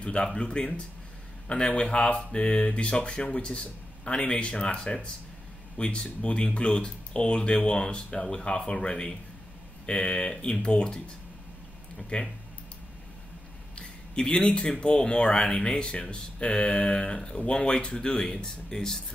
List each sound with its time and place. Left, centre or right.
0.0 s speech: left
12.1 s speech: left
13.7 s a sound: left
14.7 s speech: left